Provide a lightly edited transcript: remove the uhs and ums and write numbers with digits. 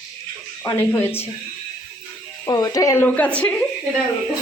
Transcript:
অনেক হয়েছে। ও, এটা লোক আছে। এটা।